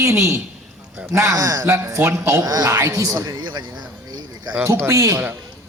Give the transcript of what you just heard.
นี่น้ำและฝนตกหลายที่สุด ทุกปี